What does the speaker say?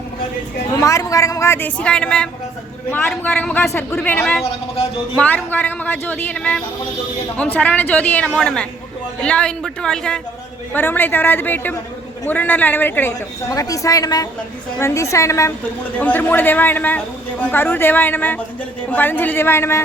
ஓம் ஆறுமுக அரங்கமகா தேசிகாய நம. ஓம் ஆறுமுக அரங்கமகா சர்க்குருவே நம. ஓம் ஆறுமுக அரங்கமகா ஜோதியே நம. ஓம் சரவண ஜோதியே நமோ நம. எல்லா இன்புற்று வாழ்க. பருவமழை தவறாது போயிட்டும். முருகனர் அனைவரும் கிடைக்கட்டும். மகத்தீசாய நம. நந்தீசாய நம. ஓம் திருமூல தேவாய நம. ஓம் கரூர் தேவாய நம. ஓம் பதஞ்சலி தேவாய நம.